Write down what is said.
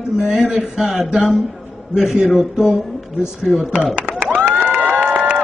מערך האדם וחירותו וזכויותיו.